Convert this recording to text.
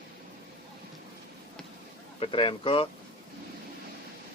Петренко.